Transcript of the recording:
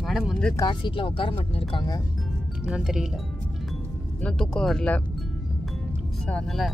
Madam வந்து car சீட்டில் உட்கார மாட்டேன்னு இருக்காங்க, என்னன்னு தெரியல, இன்னும் தூக்கம் வரல. ஸோ அதனால்.